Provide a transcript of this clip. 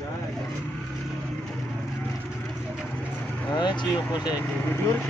ہاں، چی خوش ہے کہ۔